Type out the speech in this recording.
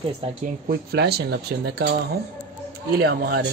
Que está aquí en Quick Flash, en la opción de acá abajo, y le vamos a dar en